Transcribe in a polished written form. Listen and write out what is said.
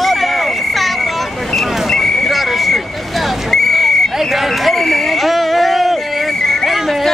Get out of the street. Hey man, hey man, hey man, hey man.